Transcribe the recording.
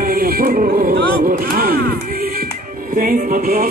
Hands. Dance across.